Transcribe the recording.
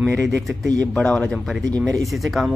मेरे देख सकते हैं ये बड़ा वाला जंपर है, ठीक है, मेरे इसी से काम।